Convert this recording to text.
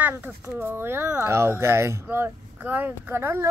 Ăn thịt người á. Ok. Rồi đó.